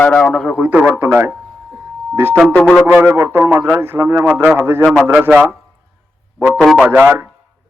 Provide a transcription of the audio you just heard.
এরা অনেকে হইতে পারতো নাই। দৃষ্টান্তমূলকভাবে বরতল মাদ্রাসা, ইসলামিয়া মাদ্রাসা, হাফিজিয়া মাদ্রাসা, বরতল বাজার,